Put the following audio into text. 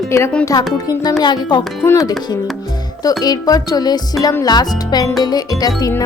এরকম ঠাকুর কিন্তু আমি আগে কখনো দেখিনি। তো এরপর চলে এসেছিলাম লাস্ট প্যান্ডেলে, এটা 3।